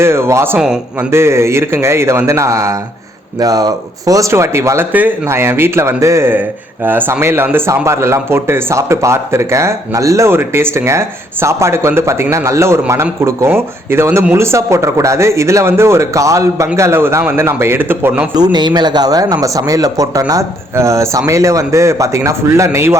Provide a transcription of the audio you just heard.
வாசம் வந்து இருக்குங்க. இதை வந்து நான் இந்த ஃபர்ஸ்ட் வாட்டி வளர்த்து நான் என் வீட்டில் வந்து சமையலில் வந்து சாம்பார்லலாம் போட்டு சாப்பிட்டு பார்த்துருக்கேன். நல்ல ஒரு டேஸ்ட்டுங்க. சாப்பாடுக்கு வந்து பார்த்திங்கன்னா நல்ல ஒரு மனம் கொடுக்கும். இதை வந்து முழுசாக போட்டுறக்கூடாது. இதில் வந்து ஒரு கால் பங்கு அளவு தான் வந்து நம்ம எடுத்து போடணும். ப்ளூ நெய் மிளகாவை நம்ம சமையலில் போட்டோன்னா சமையலே வந்து பார்த்திங்கன்னா ஃபுல்லாக நெய்.